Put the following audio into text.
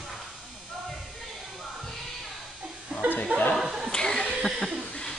I'll take that.